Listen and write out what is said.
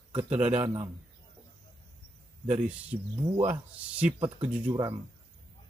Keteladanan dari sebuah sifat kejujuran.